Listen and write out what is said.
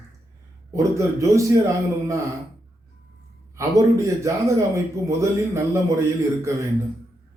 ஒருத்தர் ஜோசியர் ஆகணும்னா அவருடைய ஜாதக அமைப்பு முதலில் நல்ல முறையில் இருக்க வேண்டும்.